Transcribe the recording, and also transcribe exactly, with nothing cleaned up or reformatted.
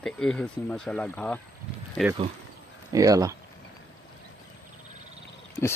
ते एह् सी माशाअल्लाह घाह, ये देखो ये वाला। इस।